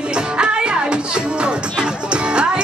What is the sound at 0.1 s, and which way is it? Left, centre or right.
Music, right.